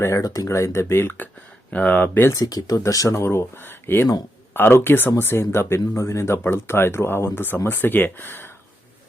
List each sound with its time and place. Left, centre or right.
0.0 s speech: left
1.7 s speech: left
2.3 s speech: left
3.2 s speech: left